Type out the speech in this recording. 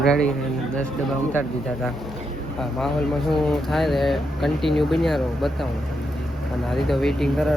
Ready, 10 ડબ્બા ઉતારી દીધા હતા. આ માહોલમાં શું થાય છે, કન્ટિન્યુ બન્યા રહો, બતાવું. અને આ રીતે વેઇટિંગ કરે.